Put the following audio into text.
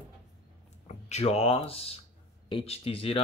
Jaws HDZeta.